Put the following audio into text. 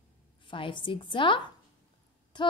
5 6 are